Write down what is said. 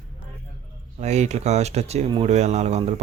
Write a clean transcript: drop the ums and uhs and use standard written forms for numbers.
అలాగే వీటి కాస్ట్ వచ్చి 3400.